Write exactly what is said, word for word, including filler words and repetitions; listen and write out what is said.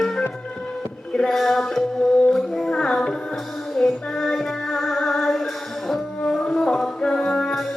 กราบปู่ย่าไหว้ตายายขอมอบกาย